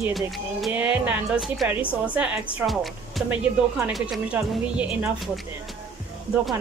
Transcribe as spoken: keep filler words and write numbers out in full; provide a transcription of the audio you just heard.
ये देखें, ये नैंडोज़ की पेरी सॉस है एक्स्ट्रा हॉट, तो मैं ये दो खाने के चम्मच डालूँगी, ये इनफ होते हैं दो खाने।